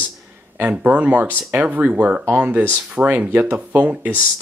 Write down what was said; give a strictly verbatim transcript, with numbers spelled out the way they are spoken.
And burn marks everywhere on this frame, yet the phone is